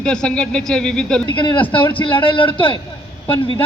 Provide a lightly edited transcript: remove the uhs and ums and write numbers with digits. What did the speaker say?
संघटनेचे विविध ठिकाणी रस्त्यावरची लढाई लढतोय, पण विधान.